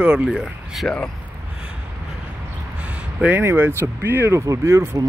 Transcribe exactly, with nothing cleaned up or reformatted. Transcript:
Earlier. So, but anyway, it's a beautiful, beautiful.